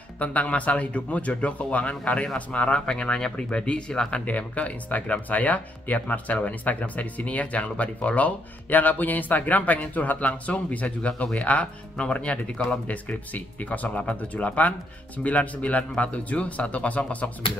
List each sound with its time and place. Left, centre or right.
0.2 s speech: left
2.9 s speech: left
4.3 s speech: left
8.6 s speech: left